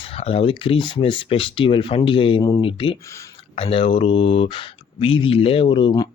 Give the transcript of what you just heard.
அதாவது Christmas festival பண்டிகையை முன்னிட்டு அந்த ஒரு வீதியில் ஒரு.